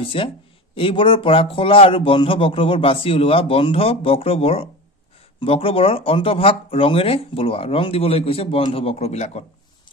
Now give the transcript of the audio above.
হৈছে। এইবোৰৰ পৰা খোলা আৰু বন্ধ বক্ৰবোৰ বাছি উলিওৱা। বন্ধ বক্ৰবোৰৰ অন্তৰ্ভাগ ৰঙেৰে বোলোৱা। ৰং দিবলৈ কৈছে বন্ধ বক্ৰবিলাকত।